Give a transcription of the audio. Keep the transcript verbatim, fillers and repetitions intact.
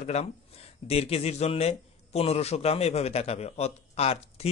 গ্রাম, দেড় কেজির জন্যে পনেরোশো গ্রাম, এভাবে দেখাবে। আর।